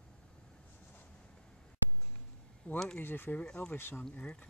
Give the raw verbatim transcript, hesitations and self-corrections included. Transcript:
What is your favorite Elvis song, Eric?